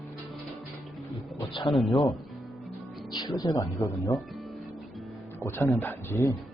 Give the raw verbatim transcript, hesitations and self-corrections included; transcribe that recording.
이 꽃차는요, 치료제가 아니거든요. 꽃차는 단지